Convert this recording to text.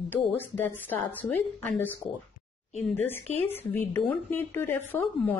Those that starts with underscore. In this case, we don't need to refer.